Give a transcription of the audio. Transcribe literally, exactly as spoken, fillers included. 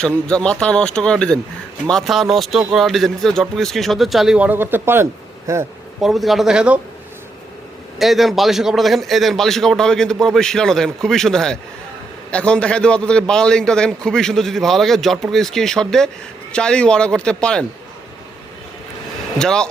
মাথা নষ্ট করা ডিজাইন, মাথা নষ্ট করা ডিজাইন। নিচে ঝটপট স্ক্রিনশট দিয়ে চালিয়ে অর্ডার করতে পারেন। হ্যাঁ, পরবর্তী কাটা দেখা দাও। এই দেখেন বালিশের কাপড়টা দেখেন, এই দেখেন বালিশের কাপড়টা হবে কিন্তু পুরোপুরি শিলানো, দেখেন খুবই সুন্দর। হ্যাঁ, এখন দেখাই দেবো আপনাদেরকে বাংলা লিঙ্কটা, দেখেন খুবই সুন্দর। যদি ভালো লাগে ঝটপট করে স্ক্রিনশট দিয়ে চাইলেই অর্ডার করতে পারেন। যারা।